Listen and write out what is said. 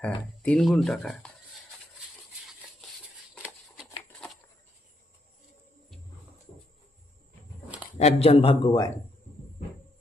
হ্যাঁ, 3 গুণ টাকা। একজন ভাগ্যবান।